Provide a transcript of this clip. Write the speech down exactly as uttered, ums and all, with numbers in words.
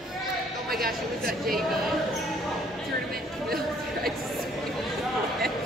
Oh my gosh, it was that J V tournament. Camille tried to sweep the leg.